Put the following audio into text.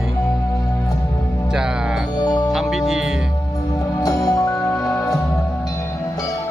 จะ ทำพิธี